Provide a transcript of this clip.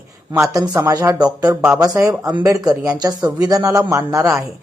मातंग समाज हा डॉक्टर बाबासाहेब आंबेडकर यांच्या संविधानाला मानणारा आहे.